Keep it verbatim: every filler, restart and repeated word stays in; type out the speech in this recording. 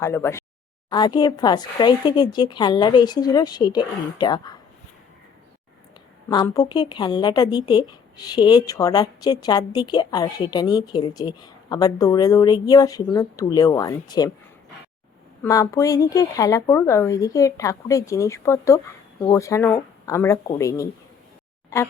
ভালোবাসে। আগে first Cry থেকে যে খেলনাটা এসেছিলো সেইটা এইটা। মাম্পুকে খেলনাটা দিতে সে ছড়াচ্ছে চারদিকে আর সেটা নিয়ে খেলছে, আবার দৌড়ে দৌড়ে গিয়ে আবার সেগুলো তুলেও আনছে। মাম্পু এদিকে খেলা করুক আর ওইদিকে ঠাকুরের জিনিসপত্র গোছানো আমরা করে নিই।